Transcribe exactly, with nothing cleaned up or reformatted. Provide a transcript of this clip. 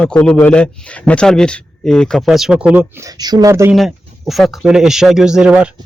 Kolu, böyle metal bir e, kapı açma kolu. Şuralarda yine ufak böyle eşya gözleri var.